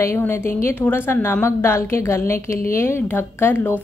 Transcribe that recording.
होने देंगे। थोड़ा सा नमक डाल के गलने के लिए ढककर लो।